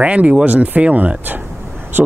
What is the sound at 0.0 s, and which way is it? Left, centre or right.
Speech, right.